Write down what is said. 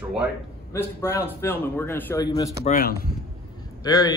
White. Mr. Brown's filming. We're going to show you Mr. Brown. There he